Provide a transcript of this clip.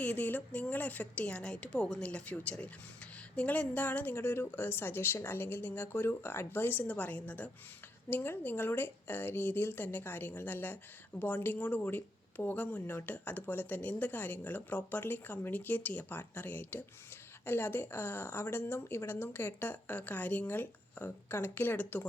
രീതിയിലും നിങ്ങളെ എഫക്റ്റ് ചെയ്യാനായിട്ട് പോകുന്നില്ല ഫ്യൂച്ചറിൽ. നിങ്ങളെന്താണ് നിങ്ങളുടെ ഒരു സജഷൻ അല്ലെങ്കിൽ നിങ്ങൾക്കൊരു അഡ്വൈസ് എന്ന് പറയുന്നത്, നിങ്ങൾ നിങ്ങളുടെ രീതിയിൽ തന്നെ കാര്യങ്ങൾ നല്ല ബോണ്ടിങ്ങോട് കൂടി പോകാൻ മുന്നോട്ട്. അതുപോലെ തന്നെ എന്ത് കാര്യങ്ങളും പ്രോപ്പർലി കമ്മ്യൂണിക്കേറ്റ് ചെയ്യുക പാർട്ട്ണറായിട്ട്. അല്ലാതെ അവിടെ നിന്നും ഇവിടെ നിന്നും കേട്ട കാര്യങ്ങൾ കണക്കിലെടുത്തുകൊണ്ട്.